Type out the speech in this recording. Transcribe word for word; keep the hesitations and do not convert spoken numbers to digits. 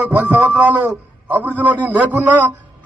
పది సంవత్సరాలు అభివృద్ధిలో నేను లేకున్నా.